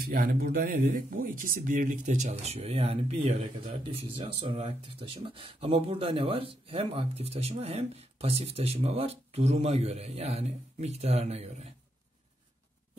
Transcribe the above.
Yani burada ne dedik? Bu ikisi birlikte çalışıyor. Yani bir yere kadar difüzyon, sonra aktif taşıma. Ama burada ne var? Hem aktif taşıma hem pasif taşıma var. Duruma göre, yani miktarına göre.